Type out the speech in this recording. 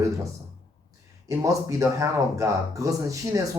모여들었어. It must be the hand of God. 그것은 신의 손.